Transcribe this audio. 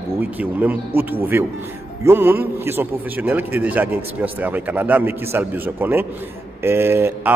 Ke ou menm ou twouve w. Yon moun ki son pwofesyonèl ki te deja gen eksperyans travay Kanada, men kisa l bezwen konnen?